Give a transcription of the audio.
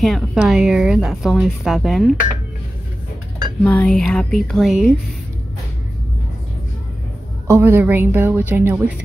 Campfire, that's only 7. My Happy Place. Over the Rainbow, which I know we